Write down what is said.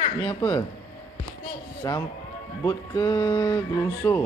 Ni apa? Sambut ke gelongsor?